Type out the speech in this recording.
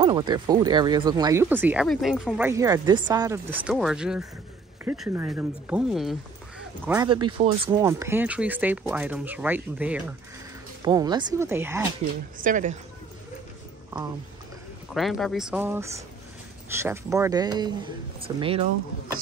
Wonder what their food area is looking like. You can see everything from right here at this side of the store. Just kitchen items. Boom. Grab it before it's gone. Pantry staple items right there. Boom. Let's see what they have here. Stay right there. Cranberry sauce, Chef Boyardee, tomato.